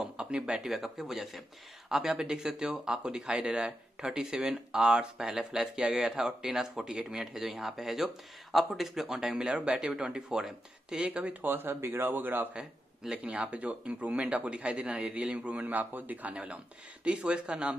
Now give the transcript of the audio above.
अपनी battery backup की वजह से। आप यहाँ पे देख सकते हो, आपको दिखाई दे रहा है 37 आवर्स पहले फ्लैश किया गया था और 10 आवर्स 48 मिनट है जो यहाँ पे है जो आपको display on time मिला है और बैटरी भी 24 है। तो एक अभी थोड़ा सा बिगड़ा हुआ ग्राफ है, लेकिन यहाँ पे जो इम्प्रूवमेंट आपको दिखाई दे रहा है, रियल इंप्रूवमेंट मैं आपको दिखाने वाला हूँ। तो इस OS का नाम।